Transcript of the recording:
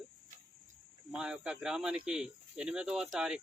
మా యొక్క గ్రామానికి 8వ తారీఖు.